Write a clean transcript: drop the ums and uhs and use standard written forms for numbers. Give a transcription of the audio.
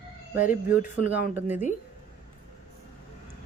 Very బ్యూటిఫుల్గా ఉంటుంది ఇది.